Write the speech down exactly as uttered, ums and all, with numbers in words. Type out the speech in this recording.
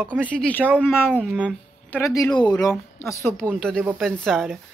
Come si dice, a um a um, tra di loro, a sto punto devo pensare.